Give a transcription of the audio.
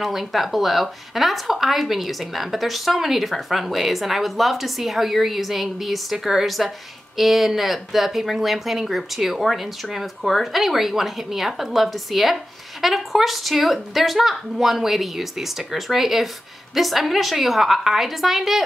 I'll link that below. And that's how I've been using them, but there's so many different fun ways, and I would love to see how you're using these stickers in the Paper and Glam Planning group too, or on Instagram, of course. Anywhere you want to hit me up, I'd love to see it. And of course too, there's not one way to use these stickers, right? If this, I'm going to show you how I designed it,